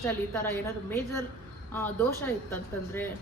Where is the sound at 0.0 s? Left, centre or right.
Centre.